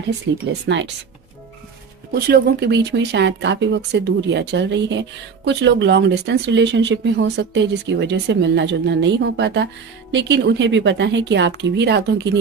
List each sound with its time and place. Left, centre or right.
0.5 s speech: right
2.1 s speech: right